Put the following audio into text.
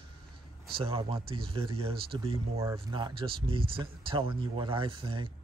So I want these videos to be more of not just me telling you what I think.